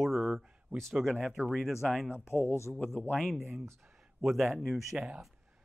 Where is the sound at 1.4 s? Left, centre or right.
Right.